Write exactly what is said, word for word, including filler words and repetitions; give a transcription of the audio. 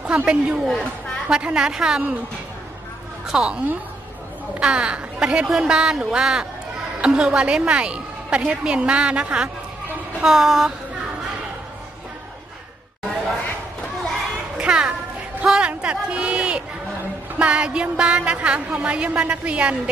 ความเป็นอยู่วัฒนธรรม ของ อ่าประเทศเพื่อนบ้านหรือว่า อำเภอวาเล่ใหม่ประเทศเมียนมานะคะ พอ ค่ะพอหลังจากที่มาเยี่ยมบ้านนะคะ พอมาเยี่ยมบ้านนักเรียน